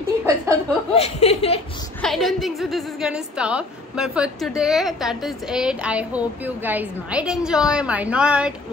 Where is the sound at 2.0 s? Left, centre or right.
Centre.